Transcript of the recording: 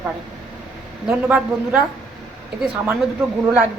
পারেন। ধন্যবাদ বন্ধুরা। এতে সামান্য দুটো গুঁড়ো লাগবে।